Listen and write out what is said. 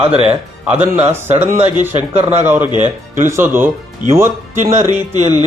ಆದರೆ ಅದನ್ನ ಸಡನ್ ಆಗಿ ಶಂಕರ್ ನಾಗ್ ಅವರಿಗೆ ತಿಳಿಸೋದು ಇವತ್ತಿನ ರೀತಿಯಲ್ಲಿ.